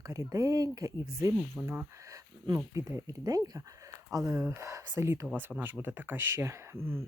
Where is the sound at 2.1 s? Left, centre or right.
Right.